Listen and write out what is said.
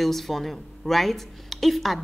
Sales funnel, right? If at